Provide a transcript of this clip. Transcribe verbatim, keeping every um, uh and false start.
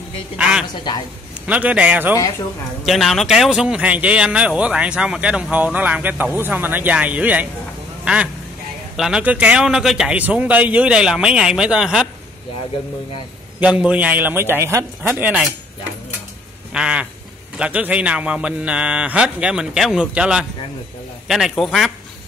Cái, cái à, nó sẽ chạy. Nó cứ đè xuống. Kéo xuống à, chừng nào nó kéo xuống hàng chị anh nói ủa tại sao mà cái đồng hồ nó làm cái tủ sao mà nó dài dữ vậy? À, là nó cứ kéo, nó cứ chạy xuống tới dưới đây là mấy ngày mới tới hết? Dạ gần mười ngày. Gần mười ngày là mới dạ. chạy hết hết cái này. Dạ đúng rồi. À là cứ khi nào mà mình hết cái mình kéo ngược trở lên. Kéo ngược trở lên. Cái này của Pháp.